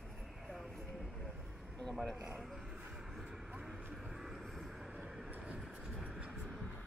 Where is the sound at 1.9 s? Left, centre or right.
Centre.